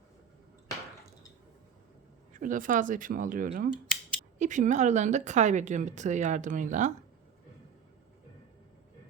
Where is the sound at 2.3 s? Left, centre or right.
Right.